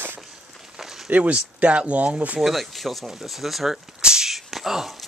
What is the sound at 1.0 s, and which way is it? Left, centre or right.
Speech, right.